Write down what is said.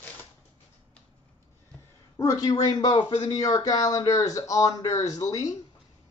Rookie Rainbow for the New York Islanders, Anders Lee.